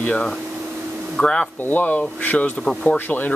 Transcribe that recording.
The graph below shows the proportional